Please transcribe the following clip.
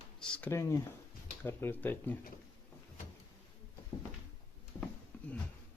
Скрині раритетні.